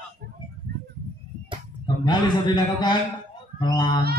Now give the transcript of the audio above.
Kembali sudah dilakukan.